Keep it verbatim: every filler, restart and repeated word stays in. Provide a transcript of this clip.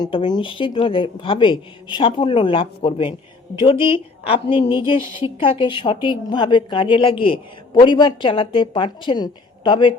তবে নিশ্চিতভাবে সাফল্য লাভ করবেন। যদি আপনি নিজের শিক্ষাকে সঠিকভাবে কাজে লাগিয়ে পরিবার চালাতে পারছেন, তবে।